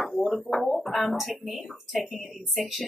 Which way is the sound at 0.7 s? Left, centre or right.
Centre.